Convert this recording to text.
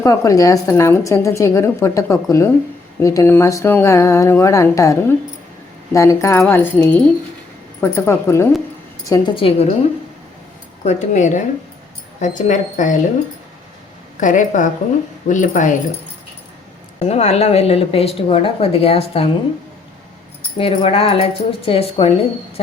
కొక్కులు చేస్తున్నాము. చింత చిగురు పుట్టకొక్కులు, వీటిని మష్రూమ్ అని కూడా అంటారు. దానికి కావాల్సినవి పుట్టకొక్కులు, చింత చిగురు, కొత్తిమీర, పచ్చిమిరపకాయలు, కరివేపాకు, ఉల్లిపాయలు. అల్లం వెల్లుల్లి పేస్ట్ కూడా కొద్దిగా వేస్తాము. మీరు కూడా అలా చూసి చేసుకోండి.